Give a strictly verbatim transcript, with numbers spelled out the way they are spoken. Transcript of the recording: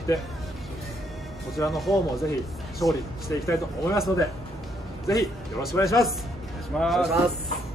て、こちらの方もぜひ勝利していきたいと思いますので、ぜひよろしくお願いします。お願いします。お願いします。